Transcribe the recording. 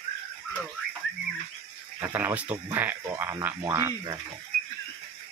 Lho. Lah tenan wis tuwek kok anakmu akeh kok.